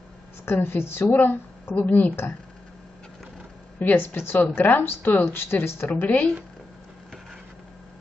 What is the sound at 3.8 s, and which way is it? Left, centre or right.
A woman's voice, left.